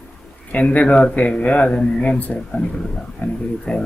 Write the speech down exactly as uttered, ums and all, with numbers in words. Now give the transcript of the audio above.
எந்த டோர் தேவையோ அதை நீங்கள் இன்சர்ட் பண்ணிக்கொள்ளலாம். எனக்கு இது தேவை.